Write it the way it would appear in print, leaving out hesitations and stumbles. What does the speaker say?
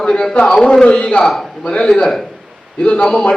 ಅಂತ ಅವರು ಈಗ ಮನೆಯಲ್ಲಿದ್ದಾರೆ. ಇದು ನಮ್ಮ.